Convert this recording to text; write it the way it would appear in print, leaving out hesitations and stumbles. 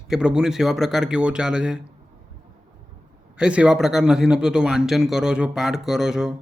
કે પ્રભુની સેવા પ્રકાર કેવો ચાલે છે? એ સેવા પ્રકાર નથી નભતો તો વાંચન કરો છો, પાઠ કરો છો.